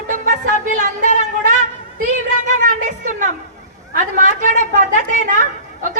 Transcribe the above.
కుటుంబ సభ్యులందరం కూడా తీవ్రంగా ఖండిస్తున్నాం. అది మాట్లాడే పద్ధతేనా? ఒక